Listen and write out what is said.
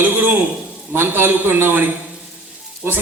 నలుగురు మన తాలూకు ఉన్నామని.